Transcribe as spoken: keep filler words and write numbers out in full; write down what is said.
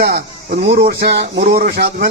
ಒಂದು ಮೂರು ವರ್ಷ, ಮೂರುವರೆ ವರ್ಷ ಆದ್ಮೇಲೆ.